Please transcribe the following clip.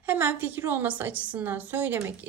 Hemen fikir olması açısından söylemek